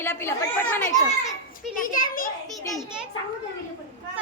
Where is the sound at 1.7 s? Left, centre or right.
Left.